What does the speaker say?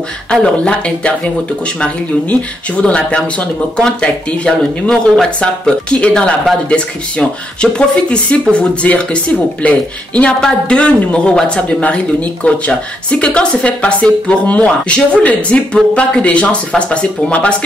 Alors là intervient votre coach Marie-Léonie. Je vous donne la permission de me contacter via le numéro WhatsApp qui est dans la barre de description. Je profite ici pour vous dire que s'il vous plaît, il n'y a pas deux numéros WhatsApp de Marie-Léonie Coach. Si quelqu'un se fait passer pour moi, je vous le dis pour pas que des gens se fassent passer pour moi parce que